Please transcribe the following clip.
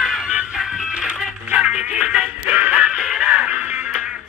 Chuck E. Cheese at Pizza Theater.